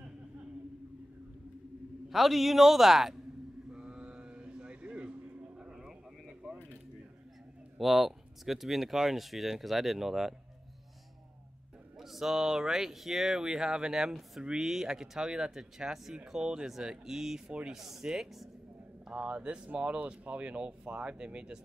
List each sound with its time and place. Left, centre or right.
2.0 s speech: centre
3.7 s vehicle: centre
7.7 s speech: centre
12.0 s a sound: centre
12.5 s speech: centre
19.0 s speech: right